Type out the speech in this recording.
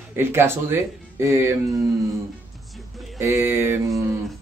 El caso de